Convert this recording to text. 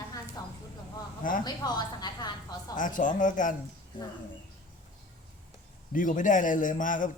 ทานสองชุดหลวงพ่อเขาบอกไม่พอสังฆทานขอสอง อ่ะสองแล้วกัน ค่ะ ดีกว่าไม่ได้อะไรเลยมาก็